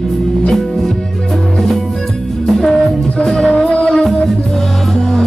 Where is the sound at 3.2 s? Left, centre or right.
Centre.